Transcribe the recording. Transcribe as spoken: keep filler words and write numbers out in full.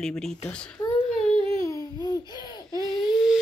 Libritos.